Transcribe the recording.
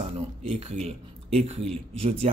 Nou. Ekri l. Ekri l. Jodi a.